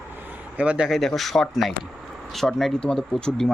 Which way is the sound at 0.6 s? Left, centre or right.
Right.